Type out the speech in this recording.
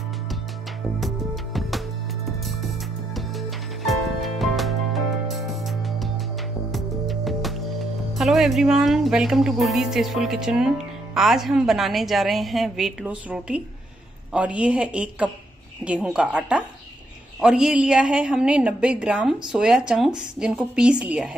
Hello everyone, welcome to Goldie's tasteful kitchen. आज हम बनाने जा रहे हैं वेट लॉस रोटी और ये है 1 कप गेहूं का आटा और ये लिया है हमने 90 ग्राम सोया चंक्स जिनको पीस लिया है।